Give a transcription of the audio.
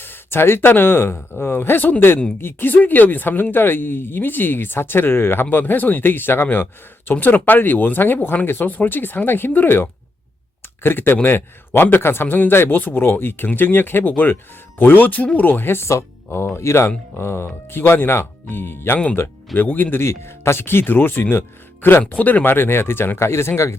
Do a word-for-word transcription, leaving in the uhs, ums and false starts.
자, 일단은 어, 훼손된 이 기술 기업인 삼성전자 이 이미지 자체를 한번 훼손이 되기 시작하면 좀처럼 빨리 원상회복하는 게 솔직히 상당히 힘들어요. 그렇기 때문에 완벽한 삼성전자의 모습으로 이 경쟁력 회복을 보여줌으로 해서 어, 이러한 어, 기관이나 이 양놈들, 외국인들이 다시 기 들어올 수 있는 그러한 토대를 마련해야 되지 않을까 이런 생각이.